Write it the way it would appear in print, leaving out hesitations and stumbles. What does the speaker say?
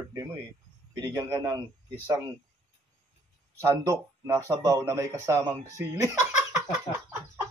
Birthday mo eh. Binigyan ka ng isang sandok na sabaw na may kasamang sili.